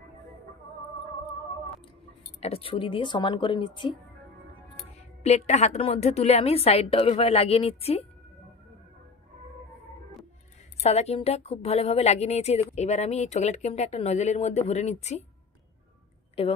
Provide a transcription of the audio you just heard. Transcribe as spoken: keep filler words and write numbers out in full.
একটা ছুরি দিয়ে সমান করে নিচ্ছি। প্লেটটা হাতের মধ্যে তুলে আমি সাইডটা ওইভাবে লাগিয়ে নিচ্ছি। সাদা ক্রিমটা খুব ভালোভাবে লাগিয়ে নিয়েছি। এবার আমি এই চকলেট ক্রিমটা একটা নজলের মধ্যে ভরে নিচ্ছি এবং।